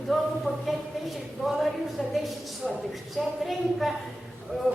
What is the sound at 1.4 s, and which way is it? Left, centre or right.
Speech, centre.